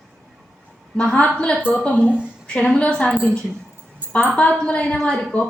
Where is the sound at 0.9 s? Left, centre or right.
Centre.